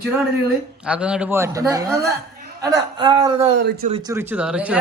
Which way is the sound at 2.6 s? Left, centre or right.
Centre.